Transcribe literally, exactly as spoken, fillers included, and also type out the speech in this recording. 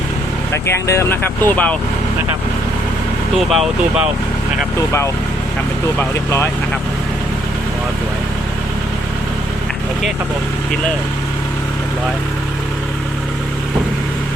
ตะแกรงเดิมนะครับ ตู้เบานะครับ ตู้เบาตู้เบานะครับ ตู้เบาทำเป็นตู้เบาเรียบร้อยนะครับ พอสวย อ่ะโอเคครับผมกินเลย เรียบร้อย